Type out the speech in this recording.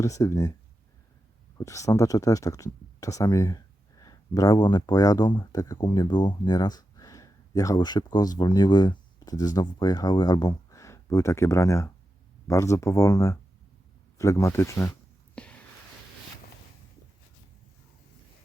Agresywniej. Chociaż sandacze też tak czasami brały, one pojadą, tak jak u mnie było nieraz. Jechały szybko, zwolniły, wtedy znowu pojechały, albo były takie brania bardzo powolne, flegmatyczne.